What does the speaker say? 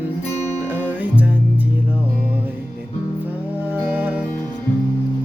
เอ๋ยจันทร์ที่ลอยเด่นฟ้า